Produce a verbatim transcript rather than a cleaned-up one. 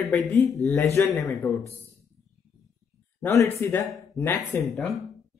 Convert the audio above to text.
By the lesion nematodes. Now let's see the next symptom.